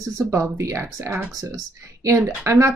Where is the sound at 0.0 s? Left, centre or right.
Right.